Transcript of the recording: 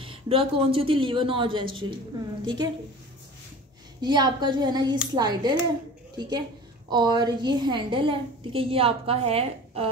Drug कौन सी होती है? लीवोनॉर्जेस्ट्रेल, ठीक है। ये आपका जो है ना ये स्लाइडर है, ठीक है, और ये हैंडल है, ठीक है। ये आपका है।